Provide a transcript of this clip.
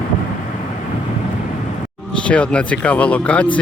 Ще одна цікава локація.